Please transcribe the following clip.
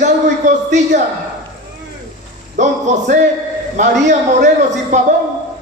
Hidalgo y Costilla, don José María Morelos y Pavón.